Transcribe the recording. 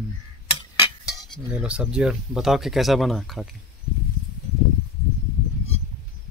ले लो सब्जी और बताओ कि कैसा बना खा के।